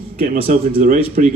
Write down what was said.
Getting myself into the race pretty good.